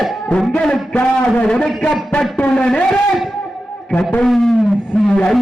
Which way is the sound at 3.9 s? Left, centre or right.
Left.